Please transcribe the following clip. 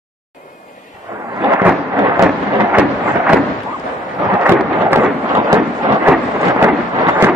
(no speech)